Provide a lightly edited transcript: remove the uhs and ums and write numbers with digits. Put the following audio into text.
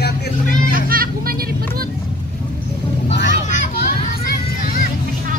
Kakak, aku mah nyeri perut.